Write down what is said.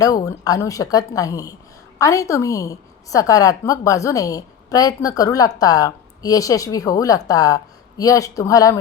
अडवून आणू शकत नाही आणि तुम्ही सकारात्मक बाजूने प्रयत्न करू लागता, यशस्वी होऊ लागता, यश तुम्हाला.